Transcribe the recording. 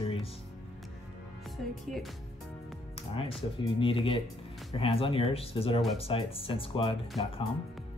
Series. So cute. All right, so if you need to get your hands on yours, visit our website, scentsquad.com.